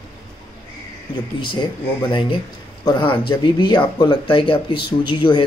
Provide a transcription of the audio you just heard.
जो पीस है वो बनाएंगे। और हाँ, जब भी आपको लगता है कि आपकी सूजी जो है